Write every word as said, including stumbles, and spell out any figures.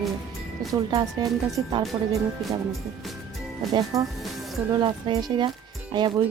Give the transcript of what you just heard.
তো চুলটা আশ্রয় আনতেছি, তারপরে যাইবো পিঠা বানাইতে। তো দেখো, চুল আশ্রয় এসে আয়া বই।